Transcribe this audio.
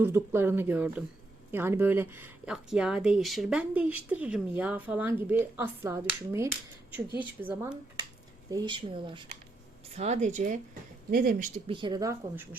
Durduklarını gördüm. Yani böyle yok ya değişir, ben değiştiririm ya falan gibi asla düşünmeyin. Çünkü hiçbir zaman değişmiyorlar. Sadece ne demiştik, bir kere daha konuşmuştuk.